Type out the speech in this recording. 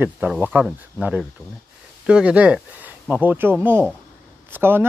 けてたら分かるんですよ、慣れるとね。というわけで、まあ、包丁も使わな